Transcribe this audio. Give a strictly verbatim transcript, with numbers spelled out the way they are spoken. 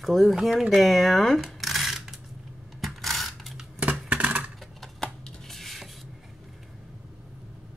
Glue him down.